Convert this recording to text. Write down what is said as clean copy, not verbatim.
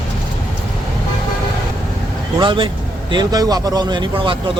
કુણાલભાઈ, તેલ કયું વાપરવાનું એની પણ વાત કરી દો.